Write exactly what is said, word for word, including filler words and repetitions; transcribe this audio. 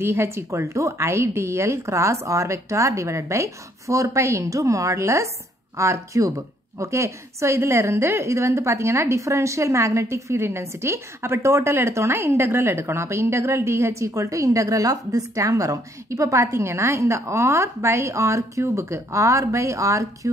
D H equal to I dl cross r vector divided by four pi into modulus r cube. Okay, so இதிலிருந்து இது வந்து பார்த்தீங்கன்னா differential magnetic field intensity. அப்போ total எடுத்தோம்னா integral எடுக்கணும். அப்போ integral D H equal to integral of this term வரும். இப்போ பார்த்தீங்கன்னா இந்த R by R கியூபுக்கு R by R.